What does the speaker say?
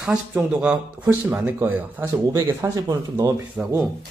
40 정도가 훨씬 많을 거예요. 사실 500에 40원은 좀 너무 비싸고.